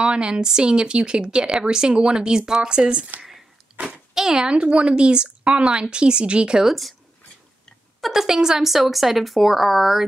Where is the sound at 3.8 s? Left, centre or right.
Right.